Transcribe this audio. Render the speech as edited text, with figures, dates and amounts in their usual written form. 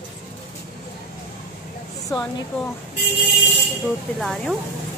सोनी को दूध पिला रही हूँ।